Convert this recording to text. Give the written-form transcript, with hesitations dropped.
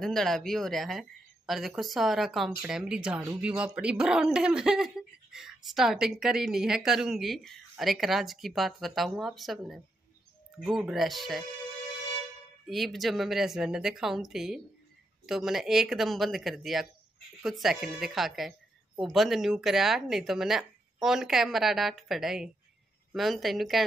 धुंधला भी हो रहा है। और देखो सारा काम पड़ा है, मेरी झाड़ू भी वहाँ पड़ी बरामदे में, स्टार्टिंग करी नहीं है, करूँगी। और एक राज की बात बताऊँ आप सबने, गुड रहस्य है। ईब जब मैं मेरे हस्बैंड ने दिखाऊँ थी तो मैंने एकदम बंद कर दिया कुछ सेकंड दिखा के, वो बंद न्यू करा, नहीं तो मैंने ऑन कैमरा डांट पड़ाई। मैं उन तै न्यू कहण।